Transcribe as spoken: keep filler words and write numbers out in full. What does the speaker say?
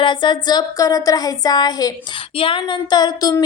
जप करत राहायचा आहे. यानंतर तुम्ही.